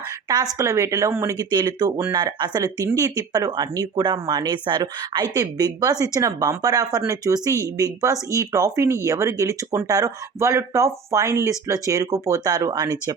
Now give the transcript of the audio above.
టాస్క్ల వేటలో మునిగి తేలుతూ ఉన్నారు. అసలు తిండి తిప్పలు అన్నీ కూడా మానేశారు. అయితే బిగ్ బాస్ ఇచ్చిన బంపర్ ఆఫర్ను చూసి బిగ్ బాస్ ఈ ట్రోఫీని ఎవరు గెలుచుకుంటారో వాళ్ళు టాప్ ఫైనలిస్ట్లో చేరుకుపోతారు అని.